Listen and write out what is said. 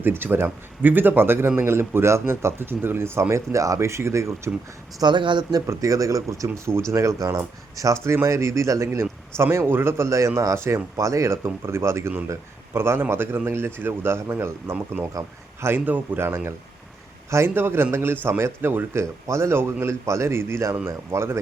തിരിച്ചു വരാം. വിവിധ മതഗ്രന്ഥങ്ങളിലും പുരാതന തത്വചിന്തകളിലും സമയത്തിന്റെ ആപേക്ഷികതയെക്കുറിച്ചും സ്ഥലകാലത്തിന്റെ പ്രത്യേകതകളെക്കുറിച്ചും സൂചനകൾ കാണാം. ശാസ്ത്രീയമായ രീതിയിലല്ലെങ്കിലും സമയം ഒരിടത്തല്ല എന്ന ആശയം പലയിടത്തും പ്രതിപാദിക്കുന്നുണ്ട്. പ്രധാന മതഗ്രന്ഥങ്ങളിലെ ചില ഉദാഹരണങ്ങൾ നമുക്ക് നോക്കാം. ഹൈന്ദവ പുരാണങ്ങൾ. ഹൈന്ദവ ഗ്രന്ഥങ്ങളിൽ സമയത്തിന്റെ ഒഴുക്ക് പല ലോകങ്ങളിൽ പല രീതിയിലാണെന്ന് വളരെ.